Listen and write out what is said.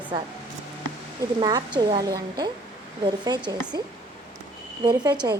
ఇది మ్యాప్ చేయాలి అంటే వెరిఫై చేసి వెరిఫై.